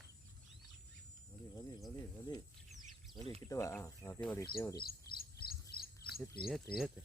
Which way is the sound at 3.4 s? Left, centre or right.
Centre.